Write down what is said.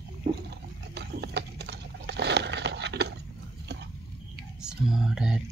Small red.